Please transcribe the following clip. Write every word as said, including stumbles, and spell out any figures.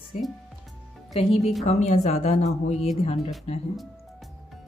से कहीं भी कम या ज़्यादा ना हो, ये ध्यान रखना है।